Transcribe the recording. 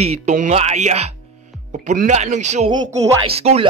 Dito nga ay koponan ng Shohoku High School.